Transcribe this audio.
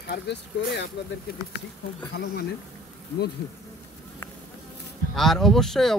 Harvest করে আপনাদেরকে দিচ্ছি খুব ভালো মানের মধু। আর অবশ্যই।